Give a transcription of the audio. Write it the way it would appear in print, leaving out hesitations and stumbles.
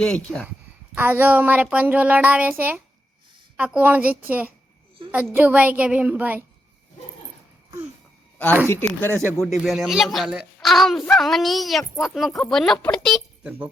આ જો અમારે પંજો લડાવે છે. આ કોણ જીતશે, અજ્જુભાઈ કે ભીમભાઈ? આ ચીટિંગ કરે છે ગુડ્ડી બેન, એમ ન ચાલે. આમ સાની એક વાતમાં ખબર ન પડતી. તાર.